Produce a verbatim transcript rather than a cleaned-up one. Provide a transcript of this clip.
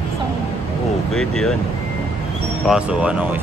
Oo, pwede yan. Kaso ano,